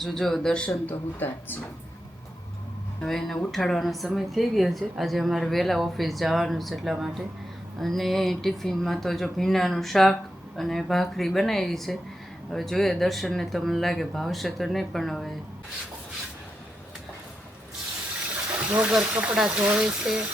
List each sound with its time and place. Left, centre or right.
0.0 s speech: centre
0.9 s speech: left
3.0 s a woman's voice: centre
6.9 s speech: centre
7.8 s a woman's voice: centre
18.8 s speech: centre
19.8 s speech: centre